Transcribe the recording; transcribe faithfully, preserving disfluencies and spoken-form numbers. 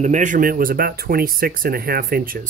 The measurement was about twenty-six and a half inches.